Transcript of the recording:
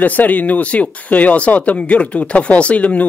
لەسەری نووسی و قیاساتم گرت و تەفاسیلم.